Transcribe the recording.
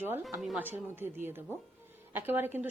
জল আমি মাছের মধ্যে দিয়ে দেবো। একেবারে কিন্তু।